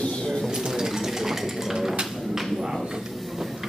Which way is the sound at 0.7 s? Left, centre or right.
Centre.